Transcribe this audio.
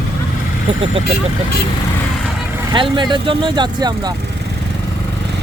হেলমেটের জন্যই যাচ্ছি আমরা।